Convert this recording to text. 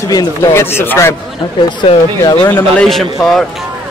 To be in the vlog. Don't forget to subscribe. Okay, so yeah, we're in the Malaysian park.